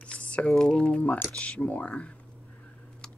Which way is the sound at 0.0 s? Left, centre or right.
Left.